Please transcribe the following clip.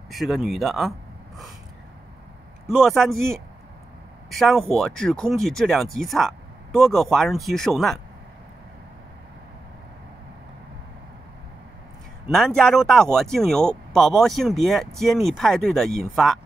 是个女的啊。洛杉矶山火致空气质量极差，多个华人区受难。南加州大火竟由宝宝性别揭秘派对的引发。